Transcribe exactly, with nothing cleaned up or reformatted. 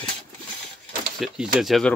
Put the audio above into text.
이제 제대로.